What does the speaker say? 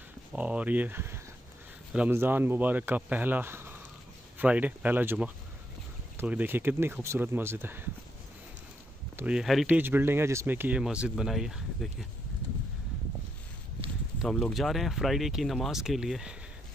और ये रमज़ान मुबारक का पहला फ्राइडे, पहला जुमा। तो ये देखिए कितनी खूबसूरत मस्जिद है। तो ये हेरिटेज बिल्डिंग है जिसमें कि ये मस्जिद बनाई है। देखिए, तो हम लोग जा रहे हैं फ्राइडे की नमाज़ के लिए।